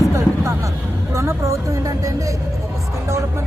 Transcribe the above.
కల్పిస్తా అన్నారు. ఇప్పుడున్న ప్రభుత్వం ఏంటంటే అండి, ఒక స్కిల్ డెవలప్మెంట్.